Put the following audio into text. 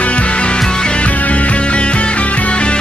(no speech)